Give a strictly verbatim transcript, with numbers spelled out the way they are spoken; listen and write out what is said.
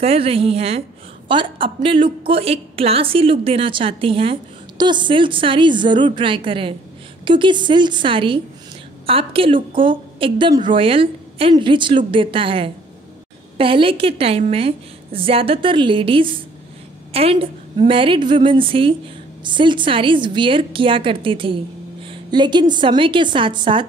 कर रही हैं और अपने लुक को एक क्लासी लुक देना चाहती हैं तो सिल्क साड़ी ज़रूर ट्राई करें, क्योंकि सिल्क साड़ी आपके लुक को एकदम royal and rich look देता है। पहले के टाइम में ज़्यादातर ladies and married women's he silk saris wear किया करती थी, लेकिन समय के साथ साथ।